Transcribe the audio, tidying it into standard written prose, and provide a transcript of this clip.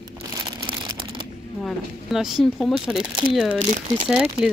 Voilà. On a aussi une promo sur les fruits secs, les